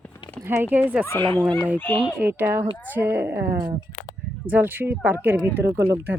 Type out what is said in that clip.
Hi guys, আসসালামু আলাইকুম। এটা হচ্ছে জলসিঁড়ি পার্কের ভিতরে গোলকধাঁধা।